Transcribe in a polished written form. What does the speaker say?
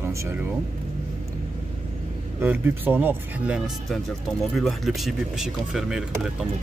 نشعلوهم. ال bip sonore في حلانه ستان ديال الطوموبيل، واحد le petit bip باش ي confirmer لك بلي الطوموبيل.